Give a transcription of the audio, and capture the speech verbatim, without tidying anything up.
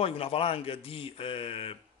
Poi una valanga di eh,